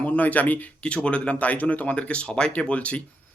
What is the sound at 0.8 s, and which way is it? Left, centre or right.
Speech, left.